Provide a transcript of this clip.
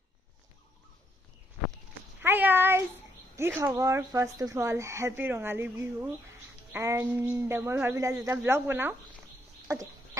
Hi guys, কি খবৰ? First of all, happy Rongali Bihu. And মই ভাবিলোঁ আজি এটা ব্লগ বনাওঁ। অ'কে।